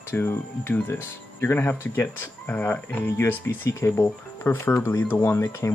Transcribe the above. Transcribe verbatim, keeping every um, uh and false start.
to do this. You're gonna have to get uh, a U S B C cable, preferably the one that came